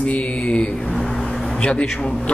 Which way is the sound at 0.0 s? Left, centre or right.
Left.